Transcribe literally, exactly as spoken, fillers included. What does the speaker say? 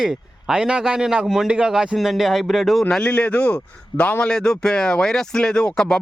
అయినా కానీ నాకు మొండిగా కాసిందండి హైబ్రిడ్. నల్లి లేదు, దోమ లేదు, వైరస్ లేదు, ఒక్క.